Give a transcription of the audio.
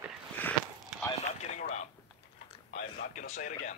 I am not kidding around. I am not going to say it again.